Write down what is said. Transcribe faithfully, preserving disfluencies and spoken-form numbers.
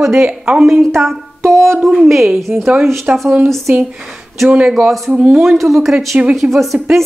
Poder aumentar todo mês. Então a gente tá falando sim de um negócio muito lucrativo e que você precisa.